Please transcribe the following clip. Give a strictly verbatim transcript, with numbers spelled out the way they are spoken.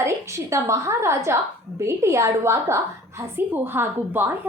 ಪರೀಕ್ಷಿತ ಮಹಾರಾಜ ಬೇಟೆಯಾಡುವಾಗ ಹಸಿವು ಹಾಗೂ ಬಾಯ.